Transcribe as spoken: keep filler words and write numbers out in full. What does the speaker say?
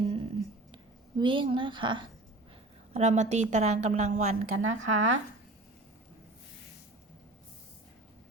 วิ่งนะคะ เรามาตีตารางกำลังวันกันนะคะ